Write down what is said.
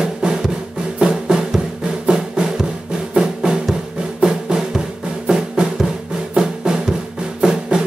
(no speech)